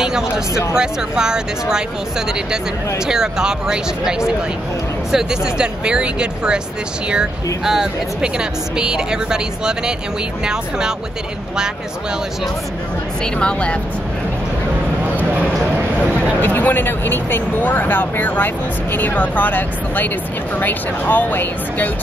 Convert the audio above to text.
Being able to suppress or fire this rifle so that it doesn't tear up the operation, basically. So this has done very good for us this year. It's picking up speed, everybody's loving it, and we've now come out with it in black as well, as you see to my left. If you want to know anything more about Barrett Rifles, any of our products, the latest information, always go